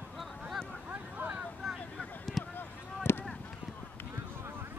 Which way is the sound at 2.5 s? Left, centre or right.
Left.